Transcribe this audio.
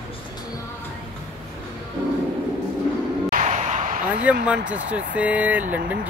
हाँ जी, हम मैनचेस्टर से लंदन।